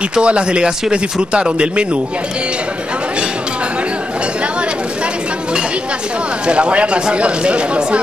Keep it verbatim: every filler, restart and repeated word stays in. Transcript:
Y todas las delegaciones disfrutaron del menú. Dado a degustar, están muy ricas todas. Se la voy a pasar por.